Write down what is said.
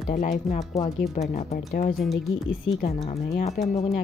है, लाइफ में आपको आगे बढ़ना पड़ता है और ज़िंदगी इसी का नाम है। यहाँ पे हम लोगों ने।